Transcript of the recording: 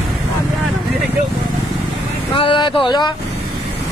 Này, thổi cho.